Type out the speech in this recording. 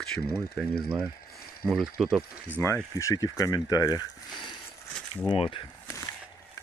К чему это, я не знаю. Может, кто-то знает, пишите в комментариях. Вот.